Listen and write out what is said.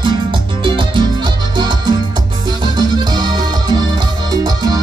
(no speech)